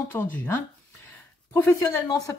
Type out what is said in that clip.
Entendu, hein. Professionnellement, ça